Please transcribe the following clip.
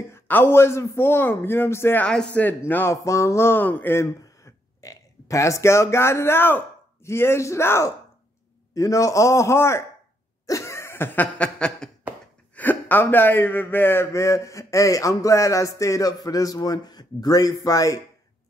I wasn't for him. You know what I'm saying? I said, no, Fanlong. And Pascal got it out. He edged it out. You know, all heart. I'm not even mad, man. Hey, I'm glad I stayed up for this one. Great fight.